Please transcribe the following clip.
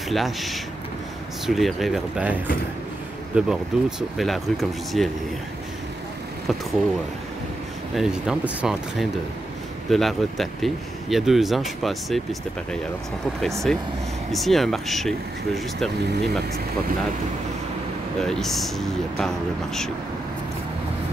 Flash sous les réverbères de Bordeaux. Mais la rue, comme je dis, elle est pas trop évidente parce qu'ils sont en train de la retaper. Il y a 2 ans, je suis passé, puis c'était pareil. Alors, ils sont pas pressés. Ici, il y a un marché. Je vais juste terminer ma petite promenade ici par le marché.